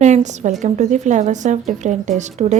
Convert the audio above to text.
Friends, welcome to the Flavours of Different Taste. Today